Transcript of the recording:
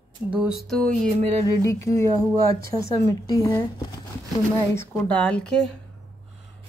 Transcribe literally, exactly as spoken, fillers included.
दोस्तों ये मेरा रेडी किया हुआ अच्छा सा मिट्टी है, तो मैं इसको डाल के।